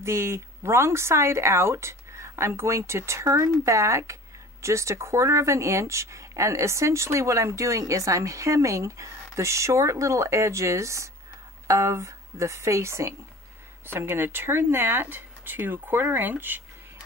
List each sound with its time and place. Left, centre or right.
0.0 s speech: right
13.8 s speech: right